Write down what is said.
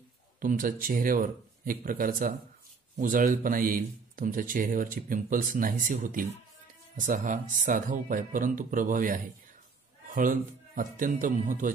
तुमच्या चेहऱ्यावर एक प्रकारचा उजाळपणा येईल, तुमच्या चेहऱ्यावरचे पिंपल्स नाहीसे होतील. असा हा साधा उपाय परंतु प्रभावी आहे. हळद अत्यंत महत्त्वाची.